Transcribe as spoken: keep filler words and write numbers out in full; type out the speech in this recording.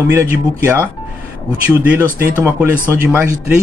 Família de Buquiá. O tio dele ostenta uma coleção de mais de três.